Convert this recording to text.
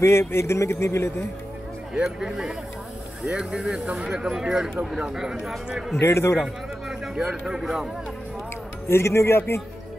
ये एक दिन में कितनी पी लेते हैं? एक दिन में कम से कम 150 ग्राम गांजा। 150 ग्राम? 150 ग्राम। एज कितनी होगी आपकी?